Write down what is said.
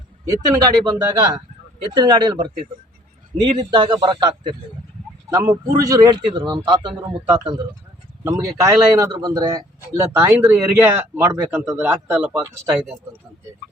ಎತ್ತಿನ ಗಾಡಿ ಬಂದಾಗ ಎತ್ತಿನ ಗಾಡಿಯಲ್ಲಿ ಬರ್ತಿದ್ರು, ನೀರಿದ್ದಾಗ ಬರೋಕ್ಕಾಗ್ತಿರ್ಲಿಲ್ಲ. ನಮ್ಮ ಪೂರ್ವಜರು ಹೇಳ್ತಿದ್ರು, ನಮ್ಮ ತಾತಂದರು ಮುತ್ತಾತಂದರು, ನಮಗೆ ಕಾಯಿಲೆ ಏನಾದರೂ ಬಂದರೆ, ಇಲ್ಲ ತಾಯಿಂದ್ರು ಹೆರಿಗೆ ಮಾಡ್ಬೇಕಂತಂದ್ರೆ ಆಗ್ತಾ ಇಲ್ಲಪ್ಪ, ಕಷ್ಟ ಇದೆ ಅಂತಂತೇಳಿ.